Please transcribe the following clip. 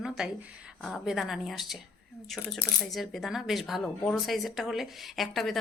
তাই বেদানা নিয়ে আসছে। ছোট ছোট সাইজের বেদানা বেশ ভালো, বড় সাইজেরটা হলে একটা বেদানা।